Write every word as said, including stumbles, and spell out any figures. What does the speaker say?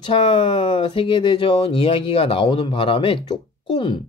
이 차 세계대전 이야기가 나오는 바람에 조금